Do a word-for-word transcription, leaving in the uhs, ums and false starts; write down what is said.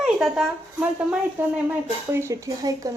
माहीत आता, मला तर माहीत नाही माझ्याकडे पैसे ठे आहे का.